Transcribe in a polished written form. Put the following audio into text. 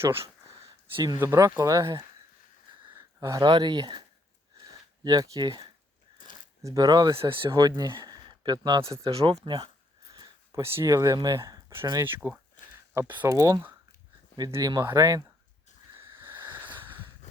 Що ж, всім добра, колеги, аграрії, як і збиралися сьогодні 15 жовтня. Посіяли ми пшеничку Абсолон від Лімагрейн.